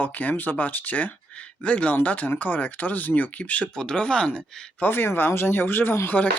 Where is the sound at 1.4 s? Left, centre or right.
Left.